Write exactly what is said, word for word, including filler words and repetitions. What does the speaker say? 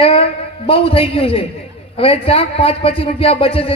બહુ થઈ ગયું છે. હવે ચાક પાંચ પચીસ રૂપિયા બચે છે.